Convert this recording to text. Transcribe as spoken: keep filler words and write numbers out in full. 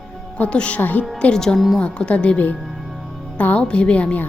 কত সাহিত্যের জন্ম একতা দেবে, তাও ভেবে আমি।